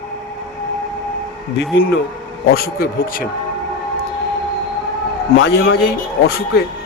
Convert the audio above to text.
বিভিন্ন অসুখে ভুগছেন। মাঝে মাঝেই অসুখে।